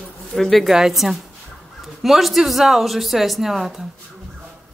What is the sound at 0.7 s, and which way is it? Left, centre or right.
A woman's voice, centre.